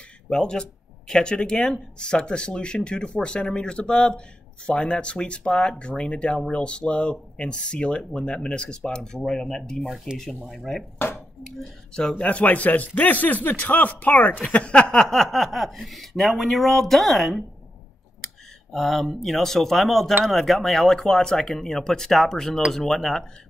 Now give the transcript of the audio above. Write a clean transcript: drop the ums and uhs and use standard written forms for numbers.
Well, just catch it again, suck the solution 2 to 4 centimeters above, find that sweet spot, drain it down real slow, and seal it when that meniscus bottom's right on that demarcation line, right? So that's why it says, this is the tough part. Now, when you're all done, so if I'm all done and I've got my aliquots, I can, put stoppers in those and whatnot.